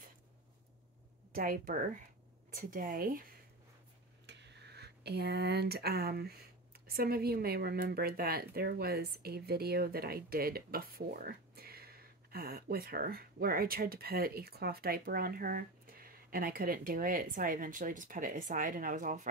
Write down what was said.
Diaper today. And some of you may remember that there was a video that I did before with her where I tried to put a cloth diaper on her and I couldn't do it, so I eventually just put it aside and I was all